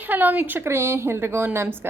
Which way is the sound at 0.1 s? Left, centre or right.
Right.